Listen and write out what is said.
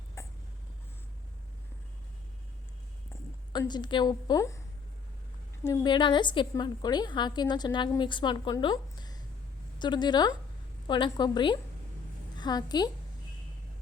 ಒಂದು ಚಿಟಿಕೆ ಉಪ್ಪು, ನೀವು ಬೇಡ ಅಂದರೆ ಸ್ಕಿಪ್ ಮಾಡ್ಕೊಳ್ಳಿ. ಹಾಕಿ ನಾವು ಚೆನ್ನಾಗಿ ಮಿಕ್ಸ್ ಮಾಡಿಕೊಂಡು ತುರಿದಿರೋ ಒಣ ಕೊಬ್ಬರಿ ಹಾಕಿ.